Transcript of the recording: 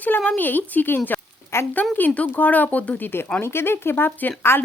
ছিলাম আমি এই চিকেন চাপ, একদম কিন্তু ঘরোয়া পদ্ধতিতে। অনেকে দেখে ভাবছেন আলু।